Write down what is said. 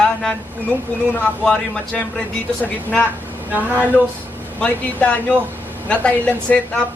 Punong-puno ng aquarium at syempre dito sa gitna na halos makikita nyo na Thailand setup.